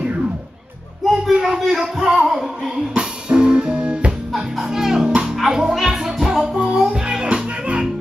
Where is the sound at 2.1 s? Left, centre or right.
Centre.